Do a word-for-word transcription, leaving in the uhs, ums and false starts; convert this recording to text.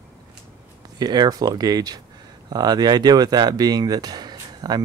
The airflow gauge. Uh, the idea with that being that I